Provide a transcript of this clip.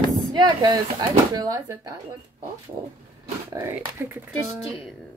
Yeah, because I just realized that that looked awful. All right, pick a color. Just do.